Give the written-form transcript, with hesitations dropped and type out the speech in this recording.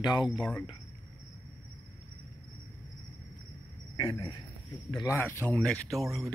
Dog barked. And the lights on next door over